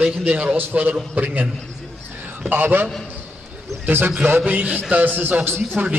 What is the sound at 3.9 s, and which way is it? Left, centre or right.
Speech, right.